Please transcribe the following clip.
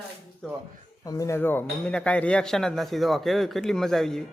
જો મમ્મીને કાંઈ રિએક્શન જ નથી. જો કેવી કેટલી મજા આવી ગઈ.